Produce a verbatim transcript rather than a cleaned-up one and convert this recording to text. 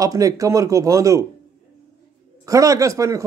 अपने कमर को बांधो, खड़ा गژھ पन्नेन।